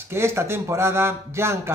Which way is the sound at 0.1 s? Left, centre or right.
Right.